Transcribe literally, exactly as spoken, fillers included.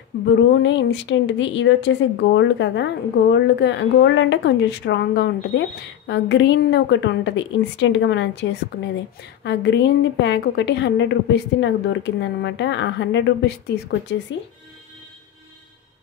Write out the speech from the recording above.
బ్రూనే ఇన్స్టెంట్ది. ఇది వచ్చేసి గోల్డ్ కదా, గోల్డ్ గోల్డ్ అంటే కొంచెం స్ట్రాంగ్గా ఉంటుంది. గ్రీన్ ఒకటి ఉంటుంది ఇన్స్టెంట్గా మనం చేసుకునేది. ఆ గ్రీన్ది ప్యాక్ ఒకటి హండ్రెడ్ రూపీస్ది నాకు దొరికిందనమాట. ఆ హండ్రెడ్ రూపీస్ తీసుకొచ్చేసి.